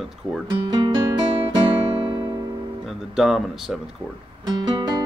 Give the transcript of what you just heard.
Chord, and the dominant seventh chord.